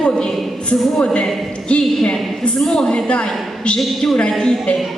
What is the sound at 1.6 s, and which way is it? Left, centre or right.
A man's voice, left.